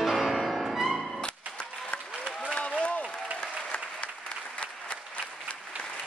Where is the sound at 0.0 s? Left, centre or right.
Centre.